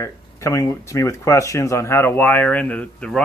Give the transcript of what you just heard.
Coming to me with questions on how to wire in the